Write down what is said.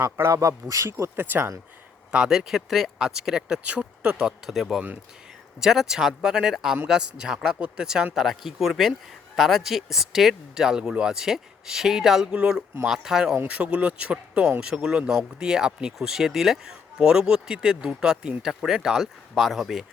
ঝাঁকড়া বা বুশি করতে চান তাদের ক্ষেত্রে আজকের একটা ছোট্ট তথ্য দেব। যারা ছাদ বাগানের আম গাছ ঝাঁকড়া করতে চান তারা কি করবেন, তারা যে স্ট্রেট ডালগুলো আছে সেই ডালগুলোর মাথার অংশগুলো, ছোট্ট অংশগুলো নখ দিয়ে আপনি খুশিয়ে দিলে পরবর্তীতে দুটা তিনটা করে ডাল বার হবে।